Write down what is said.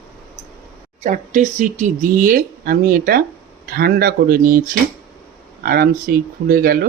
4টে city দিয়ে আমি এটা ঠান্ডা করে নিয়েছি, আরামসেই খুলে গেল।